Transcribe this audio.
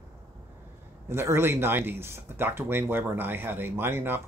In the early 90s, Dr. Wayne Weber and I had a mining